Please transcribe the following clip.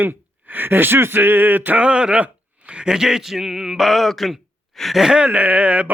Şu sitara geçin bakın hele.